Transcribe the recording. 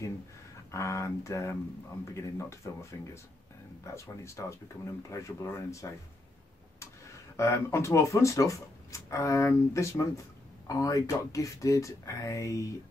And I'm beginning not to feel my fingers, and that's when it starts becoming unpleasurable or unsafe. On to more fun stuff. This month I got gifted a